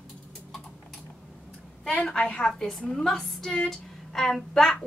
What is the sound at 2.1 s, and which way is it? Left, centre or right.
Speech, left.